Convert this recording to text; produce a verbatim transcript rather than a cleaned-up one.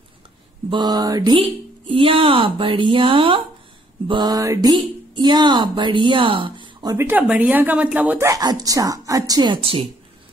बढ़िया बढ़िया, बढ़िया बढ़िया। और बेटा बढ़िया का मतलब होता है अच्छा, अच्छे अच्छे।